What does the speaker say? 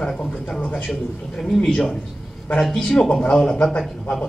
Para completar los gasoductos, 3.000 millones. Baratísimo comparado a la plata que nos va a costar.